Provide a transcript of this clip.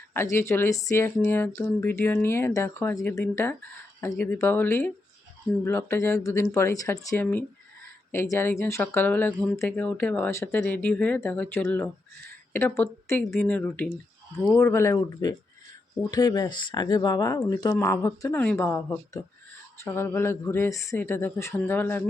আজকে চলে এসেছি এক নতুন ভিডিও নিয়ে। দেখো আজকের দিনটা, আজকে দীপাবলি। ব্লগটা যাই হোক দুদিন পরেই ছাড়ছি আমি। এই যে আরেকজন সকালবেলা ঘুম থেকে উঠে বাবার সাথে রেডি হয়ে দেখো চললো। এটা প্রত্যেক দিনের রুটিন, ভোরবেলায় উঠবে, উঠে ব্যাস আগে বাবা, উনি তো মা ভক্ত না, উনি বাবা ভক্ত। সকালবেলায় ঘুরে এসছে। এটা দেখো সন্ধ্যাবেলা আমি।